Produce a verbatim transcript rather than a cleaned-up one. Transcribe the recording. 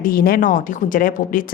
ดีแน่นอนที่คุณจะได้พบได้เจ